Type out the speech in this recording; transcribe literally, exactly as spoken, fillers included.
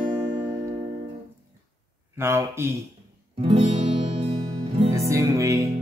Now E. The same way.